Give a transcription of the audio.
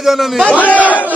جانانی۔